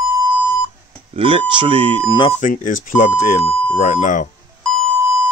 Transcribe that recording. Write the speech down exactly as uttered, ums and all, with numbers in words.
Literally nothing is plugged in right now.